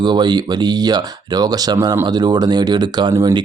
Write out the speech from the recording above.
വഴി വലിയ രോഗശമനം അതിലൂടെ നേടിയെടുക്കാൻ വേണ്ടി.